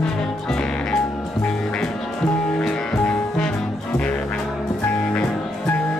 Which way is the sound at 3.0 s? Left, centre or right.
Left.